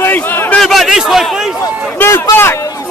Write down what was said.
Please, move back this way, please. Move back.